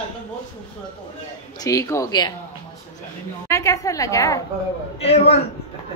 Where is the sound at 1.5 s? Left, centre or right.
Centre.